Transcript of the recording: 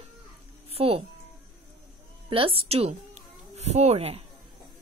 4 plus 2 4 है।